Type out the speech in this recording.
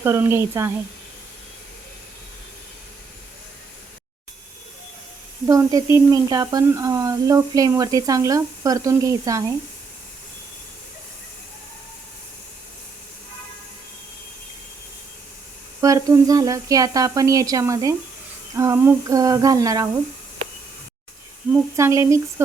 करून घ्यायचं आहे. 2 ते 3 मिनटं आपण लो फ्लेमवरती चांगलं परतून घ्यायचं आहे. परतून झालं की आता आपण याच्यामध्ये मूग घालणार आहोत. मूग चांगले मिक्स.